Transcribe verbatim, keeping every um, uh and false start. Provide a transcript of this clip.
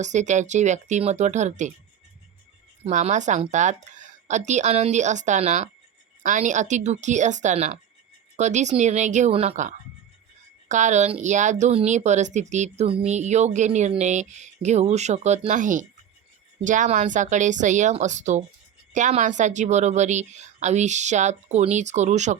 तसे त्याचे व्यक्तिमत्व ठरते. मामा सांगतात, अति आनंदी असताना आणि अति दुःखी असताना कधीच निर्णय घेऊ नका. कारण या दोन्ही परिस्थितीत तुम्ही योग्य निर्णय घेऊ शकत नाही. ज्या माणसाकडे संयम असतो त्या माणसाची बरोबरी आयुष्यात कोणीच करू शकत.